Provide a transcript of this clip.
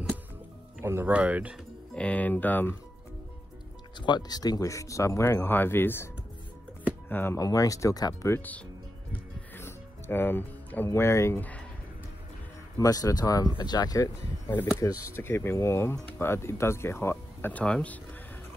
On the road, and it's quite distinguished. So I'm wearing a high vis, I'm wearing steel cap boots, I'm wearing most of the time a jacket, only because to keep me warm, but it does get hot at times.